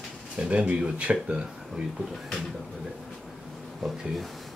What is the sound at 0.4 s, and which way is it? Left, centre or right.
Speech, right.